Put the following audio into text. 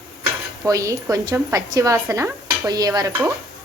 పోయి కొంచెం పచ్చివాసన పోయే వరకు.